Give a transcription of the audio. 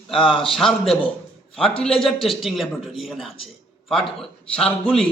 সার দেব, fertiliser testing laboratory এখানে আছে। সারগুলি।